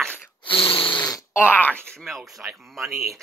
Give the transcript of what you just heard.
Oh, it smells like money.